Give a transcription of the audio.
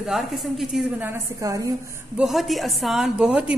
मज़ेदार किस्म की चीज़ बनाना सिखा रही हूँ, बहुत ही आसान, बहुत ही।